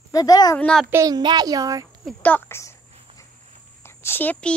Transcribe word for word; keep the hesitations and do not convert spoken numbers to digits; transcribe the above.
They better have not been in that yard with ducks. Chippy.